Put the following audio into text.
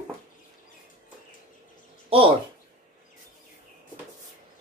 Or.